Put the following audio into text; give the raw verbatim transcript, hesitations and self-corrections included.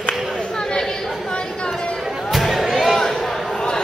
Come on, Megan. Come on, you got it.